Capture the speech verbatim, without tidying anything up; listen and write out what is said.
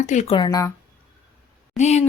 ತಿಳ್ಕೊಳ್ಳೋಣ. ಮನೆ.